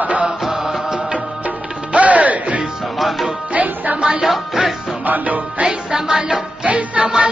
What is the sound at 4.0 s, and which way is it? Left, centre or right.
Music, right.